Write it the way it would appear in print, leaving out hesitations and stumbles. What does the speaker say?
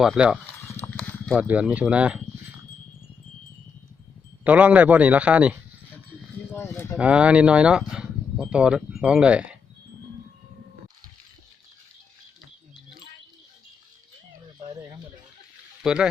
อดแล้ว คลอดเดือนมิถุนา ต่อรองได้บ่นี่ราคานี่ นิดหน่อยเนาะ พอต่อรองได้ เปิดไว้